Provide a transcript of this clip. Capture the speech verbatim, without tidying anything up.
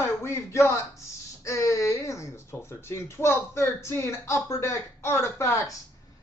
All right, we've got a, I think it's twelve thirteen, twelve thirteen Upper Deck Artifacts.